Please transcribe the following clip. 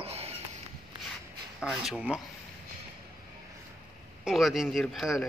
هانتوما، وغادي ندير بحال.